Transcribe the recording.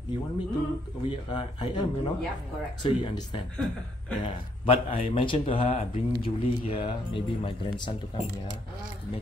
You want me to? I am. Yeah, correct. So you understand. Yeah. But I mentioned to her, I bring Julie here, maybe my grandson to come here.